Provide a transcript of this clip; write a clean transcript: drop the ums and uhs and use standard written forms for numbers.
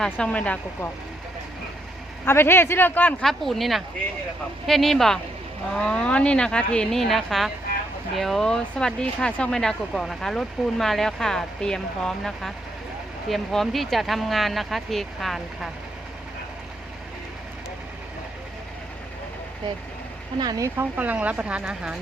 ช่องแม่ดากกอก เอาไปเทซิเลอร์ก้อนคะปูนนี่นะ เทนี่แหละครับ เทนี่บอกอ๋อ นี่นะคะ เทนี่นะคะ เดี๋ยวสวัสดีค่ะ ช่องแม่ดากกอกนะคะ รถปูนมาแล้วค่ะ เตรียมพร้อมนะคะ เตรียมพร้อมที่จะทำงานนะคะ เทคานค่ะ แต่ขณะนี้เขากำลังรับประทานอาหาร